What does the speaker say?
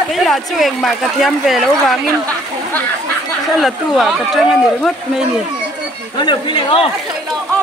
Kei lah chu engmah ka thiam ve loh vangin thla la tu ah ka tang a ni ringawt mai a ni.